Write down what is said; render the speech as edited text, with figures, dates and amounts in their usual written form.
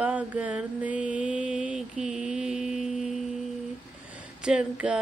പകർന്നേകി.